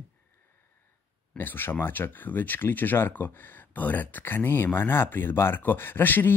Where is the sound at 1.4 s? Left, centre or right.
Left.